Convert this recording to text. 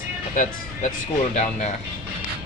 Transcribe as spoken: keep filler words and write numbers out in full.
At that, that school down there.